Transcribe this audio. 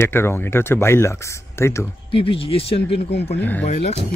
একটা রং, এটা হচ্ছে বাইলাক্স, তাই তো? PPG, Asian paint company, Bilux.